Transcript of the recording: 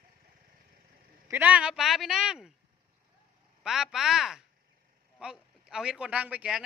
พี่นางเอาปลาพี่นาง ปลาปลา เอาเห็ดคนทางไปแกง